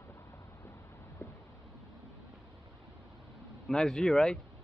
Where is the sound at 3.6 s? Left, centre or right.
Centre.